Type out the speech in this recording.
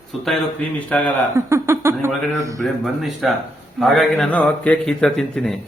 ಸುತ್ತ ಇರೋ ಕ್ರೀಮ್ ಇಷ್ಟ ಆಗಲ್ಲ ನನಗೆ, ಒಳಗಡೆ ಇರೋ ಬನ್ ಇಷ್ಟ. ಹಾಗಾಗಿ ನಾನು ಕೇಕ್ ಈ ತರ ತಿಂತೀನಿ.